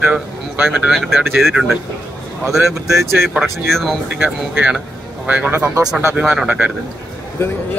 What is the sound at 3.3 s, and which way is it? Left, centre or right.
Speech, centre.